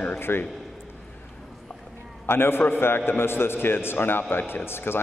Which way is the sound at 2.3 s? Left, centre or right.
Left.